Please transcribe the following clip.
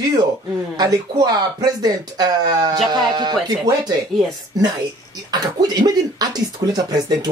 Hiyo alikuwa President Jakaya Kikwete. Kikwete. Yes. Na akakuja, imagine artist kuleta president.